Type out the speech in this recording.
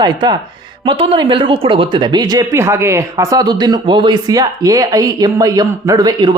ಆಯ್ತಾ? ಮತ್ತೊಂದು ನಿಮ್ಮೆಲ್ಲರಿಗೂ ಕೂಡ ಗೊತ್ತಿದೆ, ಬಿಜೆಪಿ ಹಾಗೆ ಅಸಾದುದ್ದೀನ್ ಓವೈಸಿಯ AIMIM ನಡುವೆ ಇರುವ.